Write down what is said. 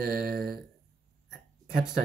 Capstone.